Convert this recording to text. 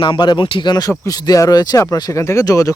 Number এবং ঠিকানা সব কিছু দেওয়া রয়েছে, আপনারা সেখান থেকে যোগাযোগ।